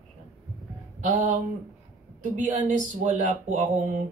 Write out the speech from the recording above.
To be honest, wala po akong